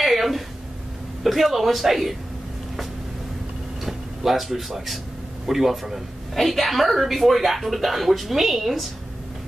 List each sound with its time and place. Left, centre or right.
0.0 s a sound: centre
1.2 s a woman's voice: centre
3.8 s a woman's voice: centre